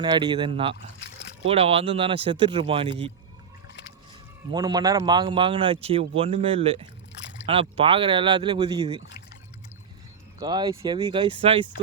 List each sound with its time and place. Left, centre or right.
0.0 s speech: centre
4.5 s speech: centre
10.4 s speech: centre